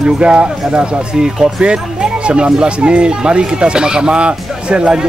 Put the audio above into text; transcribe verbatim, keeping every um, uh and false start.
Juga karena situasi COVID sembilan belas ini, mari kita sama-sama selanjutnya.